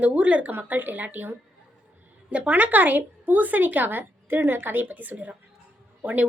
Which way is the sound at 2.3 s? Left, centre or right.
Right.